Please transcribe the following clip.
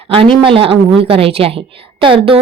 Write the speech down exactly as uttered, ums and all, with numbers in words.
आणि मला आंघोळ करायची आहे. तर दोन.